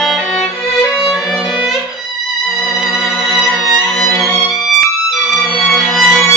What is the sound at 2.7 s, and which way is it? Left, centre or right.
Music, centre.